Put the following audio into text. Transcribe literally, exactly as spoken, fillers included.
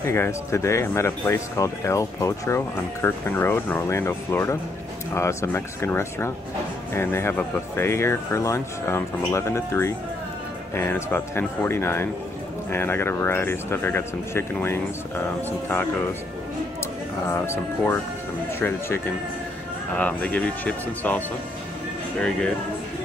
Hey guys, today I'm at a place called El Potro on Kirkman Road in Orlando, Florida. Uh, it's a Mexican restaurant, and they have a buffet here for lunch um, from eleven to three, and it's about ten forty-nine. And I got a variety of stuff. I got some chicken wings, um, some tacos, uh, some pork, some shredded chicken. Um, they give you chips and salsa. Very good.